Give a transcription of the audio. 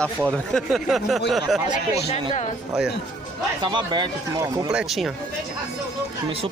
Tá foda. Olha. Tava aberto, tá completinho. Começou.